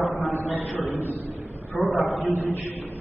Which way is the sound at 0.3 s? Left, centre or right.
Left.